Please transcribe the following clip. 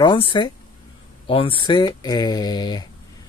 11 11.